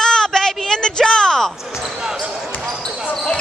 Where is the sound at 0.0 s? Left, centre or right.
Centre.